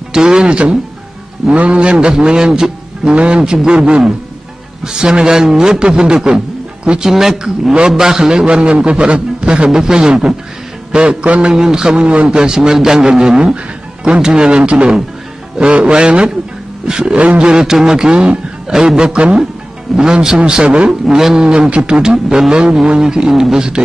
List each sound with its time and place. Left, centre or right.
0.1 s a man's voice: centre
11.5 s a man's voice: centre
17.5 s a man's voice: centre
21.0 s speech: centre